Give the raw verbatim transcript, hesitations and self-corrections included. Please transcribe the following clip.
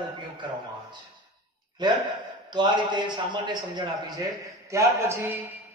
ઉપયોગ કરવામાં આવે છે. ક્લિયર? તો આ રીતે સામાન્ય સમજણ આપી છે. ત્યાર પછી.